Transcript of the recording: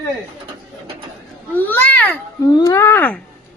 মা।